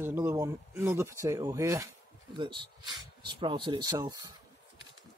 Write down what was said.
There's another one, another potato here that's sprouted itself.